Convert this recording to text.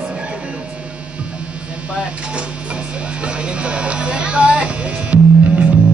先輩。先輩。